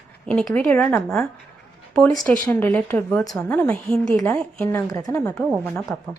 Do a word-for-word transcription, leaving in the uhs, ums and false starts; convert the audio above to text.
இன்றைக்கி வீடியோவில் நம்ம police station related words வந்து நம்ம ஹிந்தியில் என்னங்கிறத நம்ம இப்போ ஒவ்வொன்றா பார்ப்போம்.